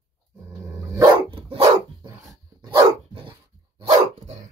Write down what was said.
(no speech)